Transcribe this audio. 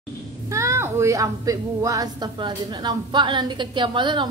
Ha, oi, ampek buah, astagfirullahaladzim. Nak nampak nan di kaki ama tu.